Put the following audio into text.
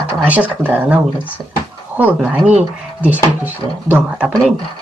А сейчас, когда на улице холодно, они здесь выключили дома отопление.